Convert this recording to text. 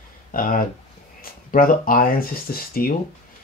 Brother Iron, Sister Steel.